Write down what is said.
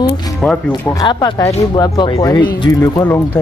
Wapi huko? Hapa karibu hapa kwa By the way, hii. Juu imekuwa long time.